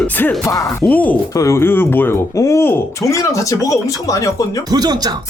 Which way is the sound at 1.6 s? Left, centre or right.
Left.